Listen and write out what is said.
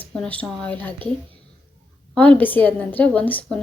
ಸ್ಪೂನಷ್ಟು ಆಯಿಲ್ ಹಾಕಿ, ಆಯಿಲ್ ಬಿಸಿ ಆದ ನಂತರ 1 ಸ್ಪೂನ್.